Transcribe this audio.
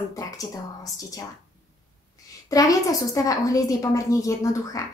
Trakte toho hostiteľa. Tráviaca sústava u hlíst je pomerne jednoduchá.